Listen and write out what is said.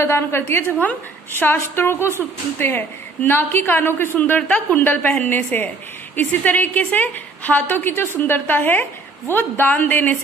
प्रदान करती है जब हम शास्त्रों को सुनते हैं, ना कि कानों की सुंदरता कुंडल पहनने से है। इसी तरीके से हाथों की जो सुंदरता है वो दान देने से।